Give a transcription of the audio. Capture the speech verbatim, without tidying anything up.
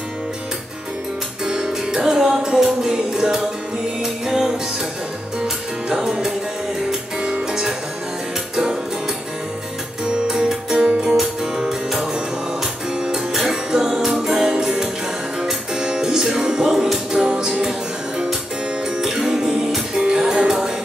그날 흘리던 네 웃음 떠올리네. 왜 차가운 나를 또 녹이네. 더워였던 날들아 이제는 봄이 또 오지 않아. 이미 가버린.